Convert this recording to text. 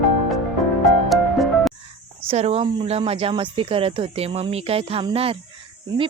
सर्व मुलं मजा मस्ती करत होते. मग मी काय थांबणार? मी.